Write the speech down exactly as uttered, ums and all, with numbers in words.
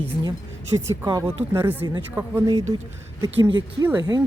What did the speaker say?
Різні. Що цікаво, тут на резиночках вони йдуть, такі м'які, легенькі.